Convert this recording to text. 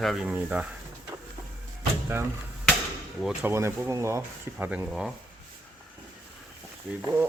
샵입니다. 일단 뭐 저번에 뽑은 거, 키 받은 거, 그리고.